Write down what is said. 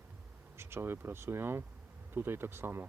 Pszczoły pracują. Tutaj tak samo.